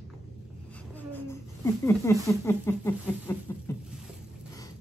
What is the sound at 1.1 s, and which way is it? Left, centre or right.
Speech, centre.